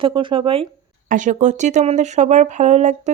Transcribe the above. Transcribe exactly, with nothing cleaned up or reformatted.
থাকো সবাই। আশা করছি তোমাদের সবার ভালো লাগবে।